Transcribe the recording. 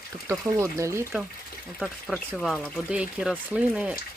Тобто холодне літо отак спрацювало, бо деякі рослини.